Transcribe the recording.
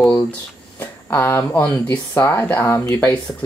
On this side, you basically